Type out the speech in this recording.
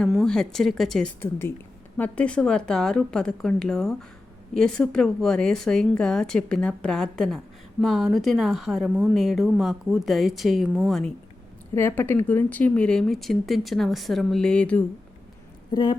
హెచ్చరిక చేస్తుంది. మత్తయి సువార్త 6:11లో యేసుప్రభు వారే స్వయంగా చెప్పిన ప్రార్థన, మా అనుదిన ఆహారము నేడు మాకు దయచేయుము అని. రేపటిని గురించి మీరేమీ చింతించనవసరం లేదు.